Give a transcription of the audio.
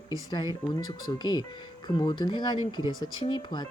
이스라엘 온 족속이 그 모든 행하는 길에서 친히 보았.